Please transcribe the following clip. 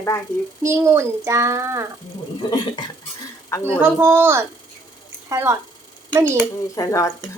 บ้างทิพย์ มีงุ่นจ้า องุ่น มีข้าวโพดแครอทไม่มี มีแครอท